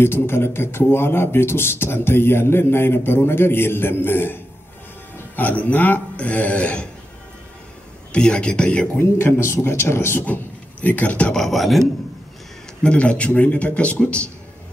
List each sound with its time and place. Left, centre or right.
0.0 s speech: left; by 6.9 s centre
8.1 s a man's voice: centre
9.0 s speech: left
10.2 s speech: left
11.3 s speech: centre
12.8 s a man's voice: centre